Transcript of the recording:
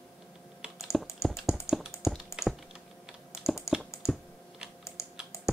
(no speech)